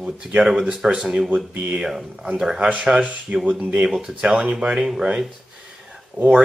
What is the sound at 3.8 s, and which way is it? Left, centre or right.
Speech, centre.